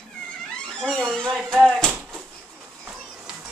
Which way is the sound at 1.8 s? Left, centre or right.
Centre.